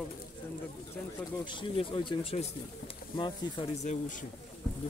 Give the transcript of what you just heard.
Ten, co go chrzcił, jest ojcem chrzestnym mafii faryzeuszy.